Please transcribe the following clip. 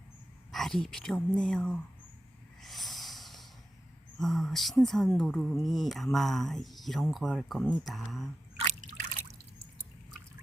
말이 필요 없네요. 신선 노름이 아마 이런 걸 겁니다.